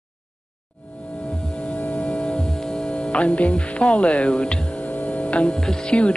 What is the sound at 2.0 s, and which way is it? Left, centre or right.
Music, left.